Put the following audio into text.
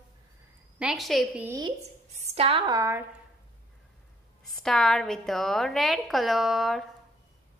Next shape is star. Star with a red color.